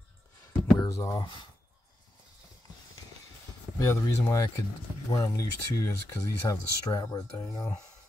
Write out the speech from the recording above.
Wears off. But yeah, the reason why I could wear them loose too is because these have the strap right there, you know.